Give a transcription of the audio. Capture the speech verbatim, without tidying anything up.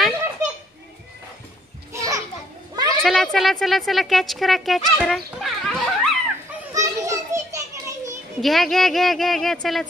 चला चला चला चला, कॅच करा, कॅच करा. घ्या घ्या घ्या घ्या घ्या, चला.